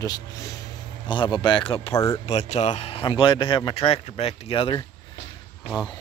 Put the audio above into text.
I'll have a backup part, but I'm glad to have my tractor back together.